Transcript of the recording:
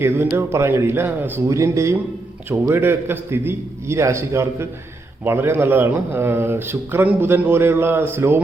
കേതുവിന്റെ പറയാൻ കഴിയില്ല. സൂര്യന്റെയും ചൊവ്വയുടെയൊക്കെ സ്ഥിതി ഈ രാശിക്കാർക്ക് വളരെ നല്ലതാണ്. ശുക്രൻ ബുധൻ പോലെയുള്ള സ്ലോ